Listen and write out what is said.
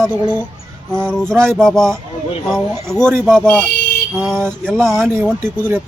ಸಾಧುಗಳು, ರುದ್ರಾಯಿ ಬಾಬಾ, ಅಘೋರಿ ಬಾಬಾ, ಎಲ್ಲ ಆನೆ, ಒಂಟಿ, ಕುದುರೆ.